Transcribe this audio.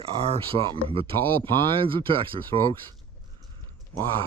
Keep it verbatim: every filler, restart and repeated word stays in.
Are something. The tall pines of Texas, folks. Wow.